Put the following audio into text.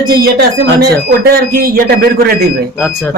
যে ইয়েটা আছে মানে ওটা আর কি ইয়েটা বের করে দিবে। আচ্ছা।